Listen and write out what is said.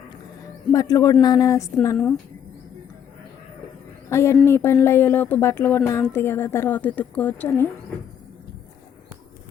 బట్టలు కూడా నానేస్తున్నాను. అవన్నీ పనులు అయ్యేలోపు బట్టలు కూడా నానుతాయి కదా, తర్వాత ఉతుక్కోవచ్చు అని.